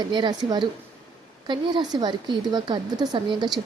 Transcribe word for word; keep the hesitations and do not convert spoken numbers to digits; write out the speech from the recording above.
కన్యారాశి వారు. కన్యారాశి వారికి ఇది ఒక అద్భుత సమయంగా.